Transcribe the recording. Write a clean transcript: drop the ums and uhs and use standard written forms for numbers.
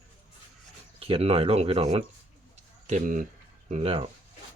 เขียนหน่อยลงพี่น้องมัน เต็ม แล้ว